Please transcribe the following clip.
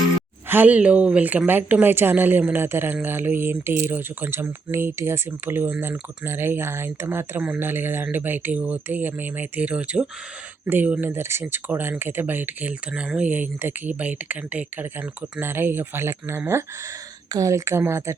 Hello, welcome back to my channel Yamuna Tarangalu. ఏంటి ఈరోజు కొంచెం నీట్గా సింపుల్గా ఉందనుకుంటున్నారా? ఇక ఇంత మాత్రం ఉండాలి కదా అండి బయటికి పోతే. ఇక మేమైతే ఈరోజు దేవుణ్ణి దర్శించుకోవడానికి అయితే బయటికి వెళ్తున్నాము. ఇక ఇంతకీ బయటికంటే ఎక్కడికి అనుకుంటున్నారా? ఇక ఫలక్నుమా కాళికామాత.